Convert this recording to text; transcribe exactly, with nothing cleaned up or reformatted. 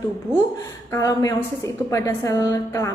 Tubuh. Kalau meiosis itu pada sel kelamin.